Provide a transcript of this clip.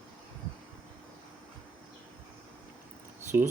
0